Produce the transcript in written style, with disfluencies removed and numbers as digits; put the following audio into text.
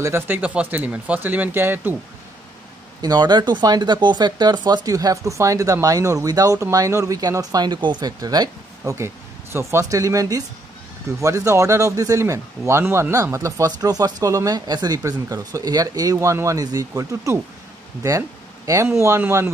Let us take the first element. First element क्या है? 2. In order to find the cofactor, first you have to find the minor. Without minor we cannot find the cofactor, right? Okay, so first element is 2. What is the order of this element? 1 1 na, matlab first row first column है, ऐसे represent karo. So here A11 is equal to 2. Then M11.